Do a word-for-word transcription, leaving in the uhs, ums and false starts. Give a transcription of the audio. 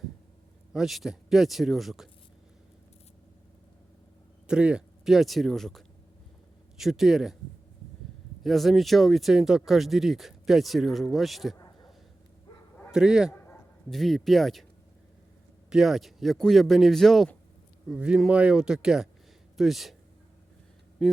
Бачите, п'ять сережок. Три, п'ять сережок. Чотири. Я замічав, і це він так кожен рік. п'ять сережок, бачите? Три, дві, п'ять. п'ять. Яку я би не взяв, він має отаке. Тобто.